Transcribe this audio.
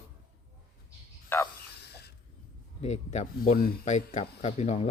ครับ เลขดับบนไปกลับครับพี่น้อง